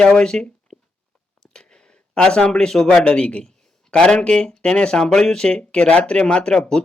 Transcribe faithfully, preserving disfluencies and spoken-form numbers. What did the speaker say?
હોય છે? આ સાંભળી શોભા ડરી ગઈ, કારણ કે તેને સાંભળ્યું છે કે રાત્રે માત્ર ભૂત.